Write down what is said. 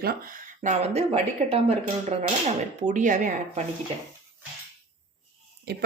நான் வந்து வடிகட்டாமல் இருக்கணுன்றதுனால நான் பொடியாகவே ஆட் பண்ணிக்கிட்டேன். இப்போ.